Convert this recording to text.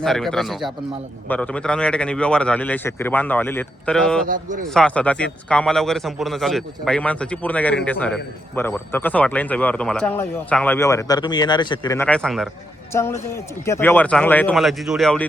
अरे मित्रांनो. पैशाचे आपण मालक. बरोबर. तर मित्रांनो, या ठिकाणी व्यवहार झालेले आहे, शेतकरी बांधव आलेले आहेत. तर सहा सहा दाती, कामाला वगैरे संपूर्ण चालू आहेत, बाई माणसाची पूर्ण गॅरंटी असणार आहे. बरोबर. तर कसं वाटलं यांचा व्यवहार तुम्हाला? चांगला व्यवहार. चांगला व्यवहार आहे. तर तुम्ही येणाऱ्या शेतकऱ्यांना काय सांगणार? चांगलं ते. व्यवहार चांगला आहे. तुम्हाला जी जोडी आवडली.